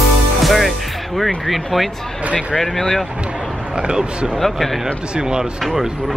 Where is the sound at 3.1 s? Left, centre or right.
Right.